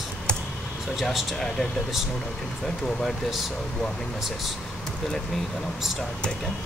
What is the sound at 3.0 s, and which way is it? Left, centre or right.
Speech, centre.